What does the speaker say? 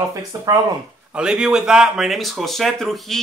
I'll fix the problem. I'll leave you with that. My name is Jose Trujillo.